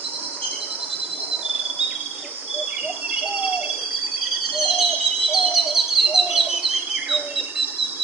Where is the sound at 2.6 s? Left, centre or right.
Centre.